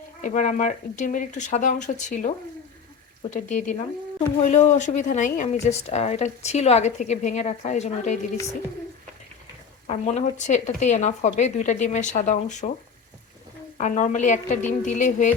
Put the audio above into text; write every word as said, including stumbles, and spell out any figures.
এবার আমার ডিমের একটু সাদা অংশ ছিল, ওটা দিয়ে দিলাম। হইলেও অসুবিধা নাই, আমি জাস্ট এটা ছিল আগে থেকে ভেঙে রাখা, এই জন্য ওটাই দিয়ে দিচ্ছি। আর মনে হচ্ছে এটাতেই এনাফ হবে, দুইটা ডিমের সাদা অংশ। আর নর্মালি একটা ডিম দিলেই হয়ে।